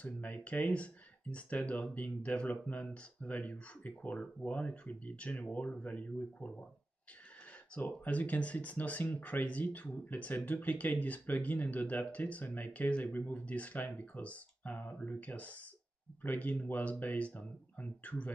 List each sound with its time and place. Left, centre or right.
0.0 s speech: left
7.7 s speech: centre
8.0 s speech: left